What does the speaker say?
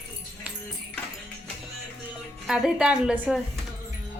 आता इथं आणलं सर.